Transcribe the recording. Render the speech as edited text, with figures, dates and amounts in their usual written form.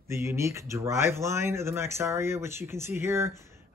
The unique drive line of the Maxxaria, which you can see here.